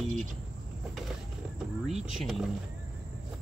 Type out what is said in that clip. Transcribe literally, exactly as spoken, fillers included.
Reaching.